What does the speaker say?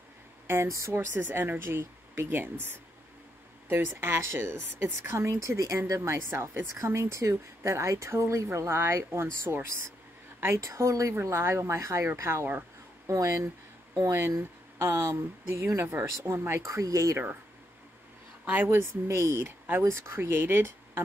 and Source's energy begins. Those ashes. It's coming to the end of myself. It's coming to that I totally rely on Source. I totally rely on my higher power, on the universe, on my creator. I was made. I was created.